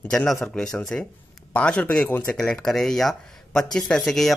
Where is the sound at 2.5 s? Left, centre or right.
Centre.